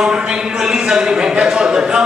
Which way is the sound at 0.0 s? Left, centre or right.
Centre.